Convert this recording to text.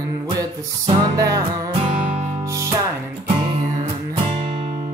With the sundown shining in.